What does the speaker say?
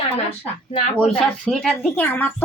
না। ওইসব সোয়েটার দিকে আমার তো।